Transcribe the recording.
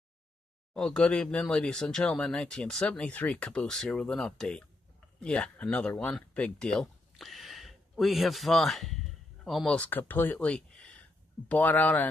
Well, good evening, ladies and gentlemen. 1973 Caboose here with an update. Yeah, another one. Big deal. We have almost completely bought out on